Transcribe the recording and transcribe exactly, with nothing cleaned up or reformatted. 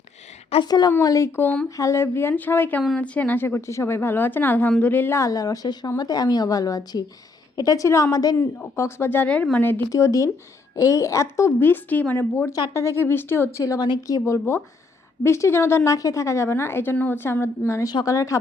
আসসালামু আলাইকুম, hello everyone, সবাই কেমন আছেন? আশা করছি সবাই ভালো আছেন। আলহামদুলিল্লাহ, আল্লাহর অশেষ রহমতে আমিও ভালো আছি। এটা ছিল আমাদের কক্সবাজারের মানে দ্বিতীয় দিন। এই এত বৃষ্টি, মানে ভোর চারটা থেকে বৃষ্টি হচ্ছিল, মানে কি বলবো, বৃষ্টির জন্য তো আর না খেয়ে থাকা যাবে না। এই জন্য হচ্ছে আমরা মানে সকালের খাবার।